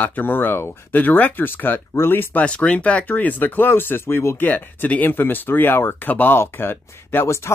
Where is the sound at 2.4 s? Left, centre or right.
Centre; by 4.3 s left.